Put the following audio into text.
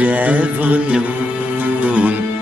Lɛeb nnum.